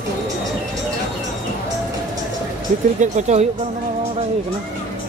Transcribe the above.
ᱵᱷᱤᱛᱨᱤ ᱪᱮᱫ ᱠᱚᱪᱚ ᱦᱩᱭᱩᱜ ᱠᱟᱱᱟ, ᱚᱱᱟ ᱢᱟ ᱵᱟᱝ ᱵᱟᱰᱟᱭ ᱦᱩᱭ ᱠᱟᱱᱟ᱾